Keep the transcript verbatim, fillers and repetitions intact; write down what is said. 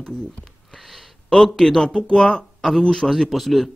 Pour vous. Ok, donc pourquoi avez-vous choisi de postuler?